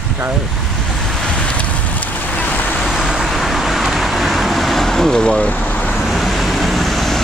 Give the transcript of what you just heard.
Geil. Wunderbar.